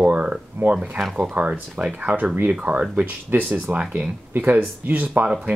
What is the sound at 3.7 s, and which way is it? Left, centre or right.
Speech, right.